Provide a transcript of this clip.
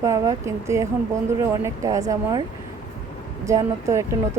পাবা। কিন্তু এখন বন্ধুরা অনেক কাজ আমার, জানো তো, একটা নতুন।